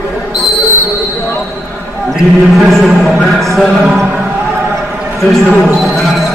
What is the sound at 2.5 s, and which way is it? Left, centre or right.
Speech, centre.